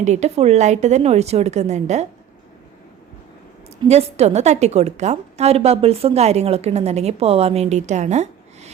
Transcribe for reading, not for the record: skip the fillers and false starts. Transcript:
വേണ്ടിയിട്ട് ഫുള്ളായിട്ട് തന്നെ ഒഴിച്ചു കൊടുക്കുന്നുണ്ട്. ജസ്റ്റ് ഒന്ന് തട്ടിക്കൊടുക്കാം. ആ ഒരു ബബിൾസും കാര്യങ്ങളൊക്കെ ഉണ്ടെന്നുണ്ടെങ്കിൽ പോവാൻ വേണ്ടിയിട്ടാണ്.